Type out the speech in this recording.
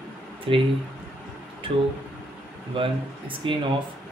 3, 2, 1, screen off.